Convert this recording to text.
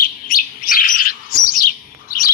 (no speech)